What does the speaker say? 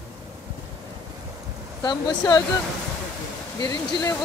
Sen başardın. Birinci level.